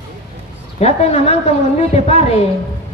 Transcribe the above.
Iate namangkamo undui te pare,